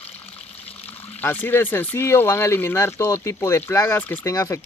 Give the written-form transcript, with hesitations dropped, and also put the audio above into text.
Así de sencillo van a eliminar todo tipo de plagas que estén afectando.